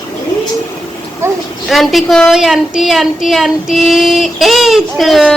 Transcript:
Aunty কই? Aunty aunty aunty, এই তো।